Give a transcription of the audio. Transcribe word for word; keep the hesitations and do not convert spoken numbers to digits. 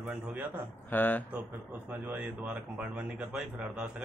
हो गया था। हाँ। तो फिर उसमें जो है ये दोबारा कंपार्टमेंट नहीं कर पाई, फिर अरदास।